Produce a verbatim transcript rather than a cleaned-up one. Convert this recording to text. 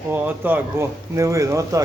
О, отак, бо не видно. Отак.